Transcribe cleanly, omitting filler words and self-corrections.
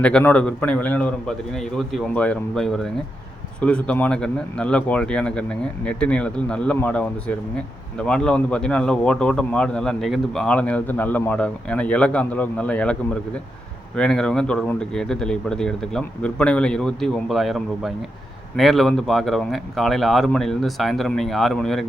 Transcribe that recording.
இந்த கண்ணோட விற்பனை விலை நிலவரம் பார்த்துட்டிங்கன்னா 29,000 ரூபாய் வருதுங்க. சுழி சுத்தமான கன்று, நல்ல குவாலிட்டியான கன்றுங்க. நெட்டு நீளத்தில் நல்ல மாடாக வந்து சேருங்க. இந்த மாடில் வந்து பார்த்திங்கன்னா நல்லா ஓட்ட ஓட்ட மாடு நல்லா நெகிழ்ந்து ஆழ நீளத்தில் நல்ல மாடாகும். ஏன்னா இலக்கம் அந்தளவுக்கு நல்ல இலக்கம் இருக்குது. வேணுங்கிறவங்க தொடர்பு கொண்டு கேட்டு தெளிவுபடுத்தி எடுத்துக்கலாம். விற்பனை விலை 29,000 ரூபாய்ங்க. நேரில் வந்து பார்க்குறவங்க காலையில் 6 மணிலேருந்து சாயந்தரம் நீங்கள் 6 மணி வரைக்கும்.